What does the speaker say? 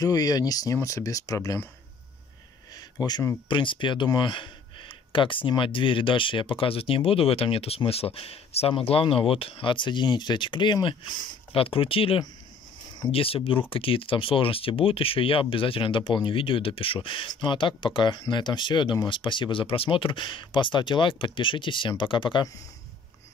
И они снимутся без проблем. В общем, в принципе, я думаю, как снимать двери дальше я показывать не буду, в этом нету смысла. Самое главное, вот отсоединить вот эти клеммы, открутили. Если вдруг какие-то там сложности будут еще, я обязательно дополню видео и допишу. Ну а так, пока на этом все. Я думаю, спасибо за просмотр. Поставьте лайк, подпишитесь. Всем пока-пока.